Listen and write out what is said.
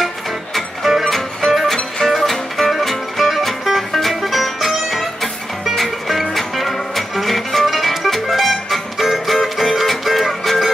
(no speech)